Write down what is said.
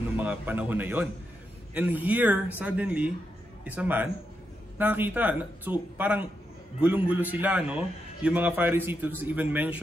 Ng mga panahon na yon. And here, suddenly, is a man nakakita. So, parang gulong-gulo sila, no? Yung mga Pharisees, it was even mentioned.